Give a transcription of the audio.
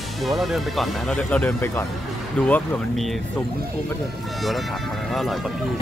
หรือว่าเราเดินไปก่อนไหมเราเดินไปก่อน ดูว่าเผื่อมันมีซุ้มกุ้งกระเทียมหรือว่าเราถามเขาไหมว่าอร่อยป่ะพี่